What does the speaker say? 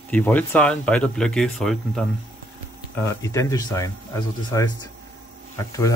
Die Voltzahlen beider Blöcke sollten dann identisch sein. Also das heißt, aktuell